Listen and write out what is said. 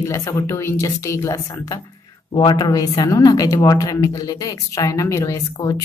Glass, ఒక 2 inches tea glass అంతా water వేసాను. నాకైతే వాటర్ ఏం మిగలలేదు, ఎక్స్ట్రా అయినా మీరు వేసుకోవచ్చు.